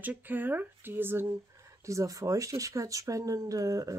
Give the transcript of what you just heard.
Magic Care, dieser feuchtigkeitsspendende